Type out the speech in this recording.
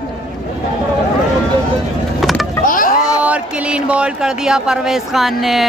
और clean ball कर दिया परवेज खान ने।